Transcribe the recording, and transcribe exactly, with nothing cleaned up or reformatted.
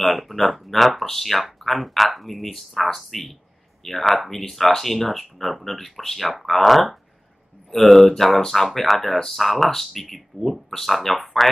Benar-benar persiapkan administrasi. Ya, administrasi ini harus benar-benar dipersiapkan. E, jangan sampai ada salah sedikit pun, besarnya file.